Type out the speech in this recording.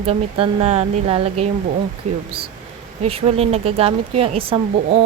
Gamitan na nilalagay yung buong cubes. Usually, nagagamit ko yung isang buong.